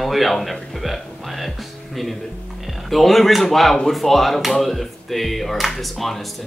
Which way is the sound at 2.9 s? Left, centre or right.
Centre.